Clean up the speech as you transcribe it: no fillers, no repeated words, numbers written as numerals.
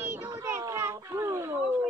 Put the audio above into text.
Du-te,